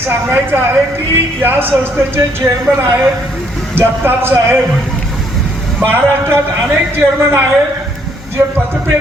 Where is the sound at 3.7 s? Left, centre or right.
Right.